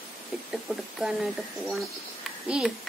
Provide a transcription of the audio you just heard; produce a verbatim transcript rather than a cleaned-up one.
ഇട്ട് കൊടുക്കാനായിട്ട് പോവാണ്. ഈ.